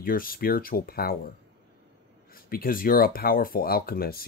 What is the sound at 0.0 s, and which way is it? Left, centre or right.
Speech, left.